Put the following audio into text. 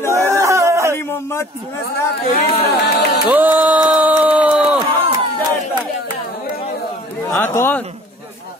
અલી મોહમ્મદ સુનેસરા 23. ઓ હા તો.